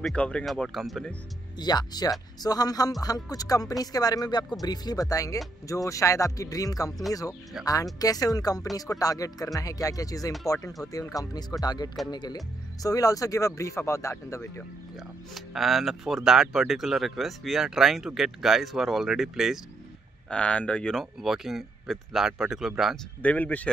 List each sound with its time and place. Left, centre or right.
0.1 s speech: centre
0.7 s speech: centre
1.6 s speech: left
12.8 s speech: left
13.6 s speech: left
15.0 s speech: centre
20.2 s speech: centre
20.9 s speech: centre
23.2 s speech: left